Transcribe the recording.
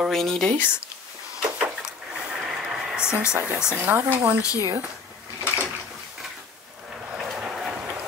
Rainy days. Seems like there's another one here.